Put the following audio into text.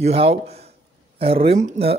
You have a rim.